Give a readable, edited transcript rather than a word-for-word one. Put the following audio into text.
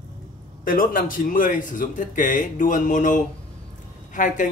Telos 590 sử dụng thiết kế Dual Mono, hai kênh.